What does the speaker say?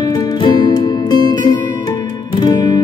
(no speech)